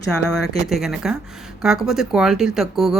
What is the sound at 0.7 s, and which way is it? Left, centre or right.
Speech, centre.